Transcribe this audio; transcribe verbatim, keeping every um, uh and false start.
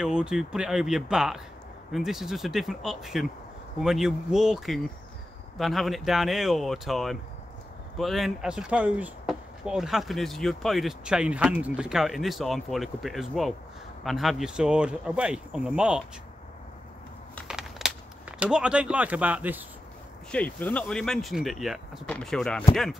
To put it over your back, and this is just a different option when you're walking than having it down here all the time. But then I suppose what would happen is you'd probably just change hands and just carry it in this arm for a little bit as well, and have your sword away on the march. So what I don't like about this sheath, because I've not really mentioned it yet, I have to put my shield down again.